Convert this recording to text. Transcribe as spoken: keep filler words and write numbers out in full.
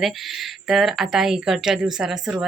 तर आता इकडच्या दिवसाला सुरुवात.